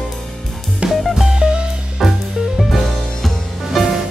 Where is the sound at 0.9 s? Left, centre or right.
Centre.